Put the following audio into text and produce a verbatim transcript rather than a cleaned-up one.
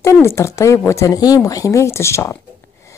لترطيب وتنعيم وحماية الشعر.